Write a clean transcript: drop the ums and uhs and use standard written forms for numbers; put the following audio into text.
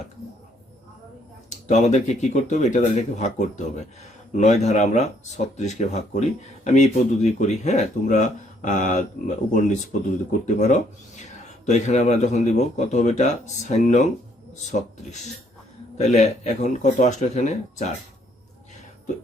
তো আমাদেরকে কি করতে হবে? এটা দ্বারা এটাকে ভাগ করতে হবে। 9 ধারা আমরা 36কে ভাগ করি। আমি এই পদ্ধতি করি, হ্যাঁ, তোমরা উপর নিচ পদ্ধতি করতে পারো। তো এখানে আমরা যখন দিব কত হবে এটা? 4 নং 36। তাহলে এখন কত আসলো এখানে? 4। তো।